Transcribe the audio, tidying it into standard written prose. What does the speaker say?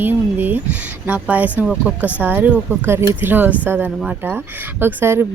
ఉంది. నా పాయసం ఒక్కొక్కసారి ఒక్కొక్క రీతిలో వస్తుంది అనమాట. ఒకసారి.